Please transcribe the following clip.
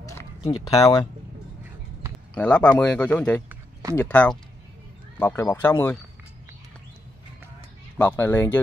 Trứng vịt thao nha. Này lá 30 cô chú anh chị. Trứng vịt thao. Bọc thì bọc 60. Bọc này liền chứ.